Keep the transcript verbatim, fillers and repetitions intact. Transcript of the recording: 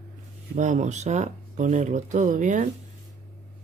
Vamos a ponerlo todo bien.